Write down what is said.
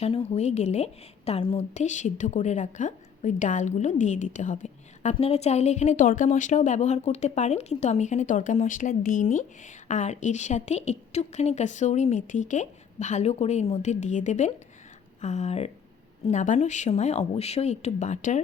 হয়ে গেলে তার মধ্যে সিদ্ধ করে রাখা ওই ডালগুলো দিয়ে দিতে হবে। আপনারা চাইলে এখানে তড়কা মশলাও ব্যবহার করতে পারেন, কিন্তু আমি এখানে তড়কা মশলা দিইনি। আর এর সাথে একটুখানি কাসৌরি মেথিকে ভালো করে এর মধ্যে দিয়ে দেবেন। আর নাবানোর সময় অবশ্যই একটু বাটার।